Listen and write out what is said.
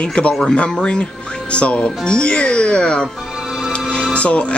Think about remembering. So, yeah! So,